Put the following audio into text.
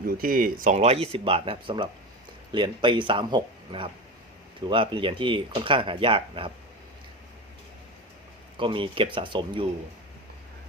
อยู่ที่ 220 บาทนะครับสำหรับเหรียญปี 36 นะครับ ถือว่าเป็นเหรียญที่ค่อนข้างหายากนะครับ ก็มีเก็บสะสมอยู่